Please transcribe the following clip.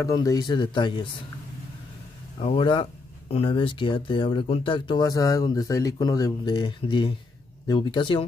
Donde dice detalles. Ahora, una vez que ya te abre el contacto, vas a dar donde está el icono de ubicación.